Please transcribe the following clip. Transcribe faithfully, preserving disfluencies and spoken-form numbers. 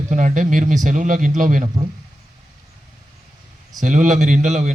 చెప్తున్నా అంటే, మీరు మీ సెలవుల్లోకి ఇంట్లో పోయినప్పుడు, సెలవుల్లో మీరు ఇంట్లో.